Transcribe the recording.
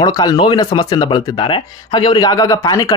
ಮೊಣಕಾಲು ನೋವಿನ ಸಮಸ್ಯೆಯಿಂದ ಬಳಲ್ತಿದ್ದಾರೆ. ಹಾಗೆ ಅವರಿಗೆ ಆಗಾಗ ಪ್ಯಾನಿಕ್.